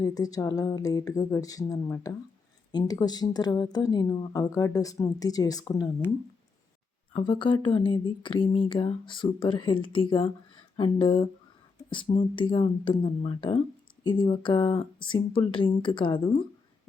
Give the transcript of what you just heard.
అయితే చాలా లేట్గా గడిచిందనమాట. ఇంటికి వచ్చిన తర్వాత నేను అవకాడో స్మూతీ చేసుకున్నాను. అవకాడో అనేది క్రీమీగా, సూపర్ హెల్తీగా అండ్ స్మూతీగా ఉంటుందన్నమాట. ఇది ఒక సింపుల్ డ్రింక్ కాదు.